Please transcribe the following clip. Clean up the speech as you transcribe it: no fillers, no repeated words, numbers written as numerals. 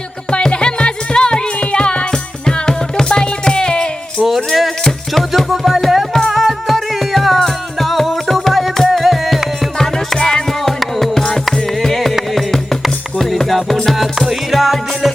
পাইলে মাছ দরিয়ায় নাও ডুবাইবে। ওরে সুযোগ পাইলে মাছ দরিয়ায় নাও ডুবাইবে। মানুষ এমন আছে, কলিজা বোনা কইরা দিল।